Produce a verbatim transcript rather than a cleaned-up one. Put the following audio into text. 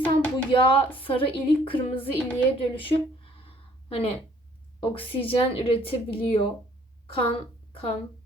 Bu yağ sarı ilik kırmızı iliğe dönüşüp hani oksijen üretebiliyor. Kan kan.